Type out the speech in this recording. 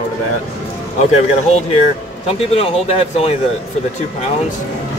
To that. Okay, we got a hold here. Some people don't hold that. It's only for the 2 pounds.